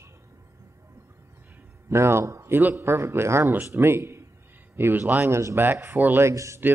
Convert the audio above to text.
Now, he looked perfectly harmless to me. He was lying on his back, four legs stiff.